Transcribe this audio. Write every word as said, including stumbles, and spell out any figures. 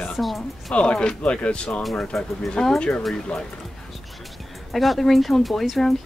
Songs. Oh, like a like a song or a type of music, Um, whichever you'd like. I got the ringtone Boys Round.